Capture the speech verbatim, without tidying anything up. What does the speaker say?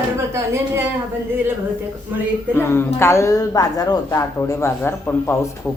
ಹ್ಮ್, काल बाजार होता, आठवडे बाजार, पण पाऊस खूप.